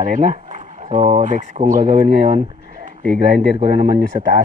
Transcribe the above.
Na. So next kong gagawin ngayon, i-grinder ko na naman yung sa taas.